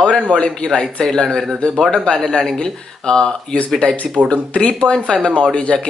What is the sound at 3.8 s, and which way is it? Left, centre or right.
Speech, left.